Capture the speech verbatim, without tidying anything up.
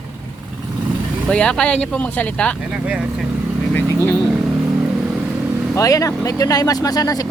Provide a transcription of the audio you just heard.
Kuya, kaya niyo po magsalita? Ayan na, kuya. May medic na. Mm. O, ayan na. Medyo naimasmasa na si.